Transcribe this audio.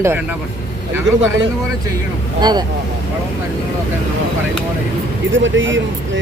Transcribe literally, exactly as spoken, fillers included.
വേണ്ട പ്രശ്നം. ഞങ്ങൾ പറയുന്ന പോലെ ചെയ്യണം. അതെ. വളവും മരുന്നുകളും ഒക്കെ നമ്മൾ പറയുന്ന പോലെ ചെയ്യണം. ഇത് മറ്റേ ഈ.